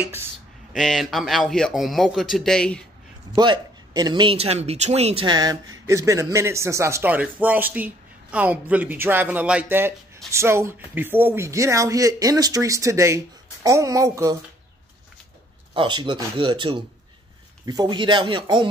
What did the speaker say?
And I'm out here on Mocha today. But in the meantime, between time, it's been a minute since I started Frosty. I don't really be driving her like that. So before we get out here in the streets today on Mocha, oh, she looking good too. Before we get out here on